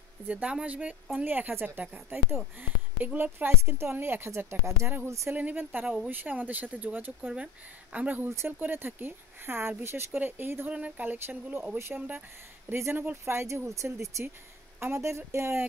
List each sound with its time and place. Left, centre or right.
0.3 s speech: centre
1.5 s speech: right
3.2 s speech: right
5.3 s speech: right
8.5 s speech: right
10.7 s speech: right
12.6 s speech: right
12.9 s speech: right
13.2 s speech: right